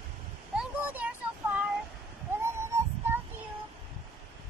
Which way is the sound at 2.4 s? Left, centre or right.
Centre.